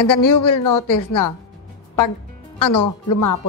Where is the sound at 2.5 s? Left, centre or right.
Left.